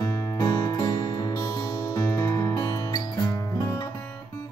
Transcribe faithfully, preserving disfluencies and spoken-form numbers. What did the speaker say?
(no speech)